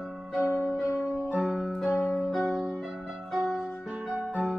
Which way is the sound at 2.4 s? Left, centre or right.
Centre.